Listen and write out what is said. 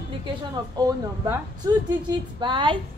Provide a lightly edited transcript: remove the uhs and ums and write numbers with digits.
Multiplication of whole number, 2 digits by